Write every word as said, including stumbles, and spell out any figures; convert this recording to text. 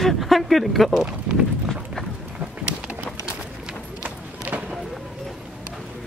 I'm gonna go.